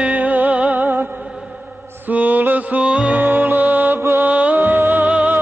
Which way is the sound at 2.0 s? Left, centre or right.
Right.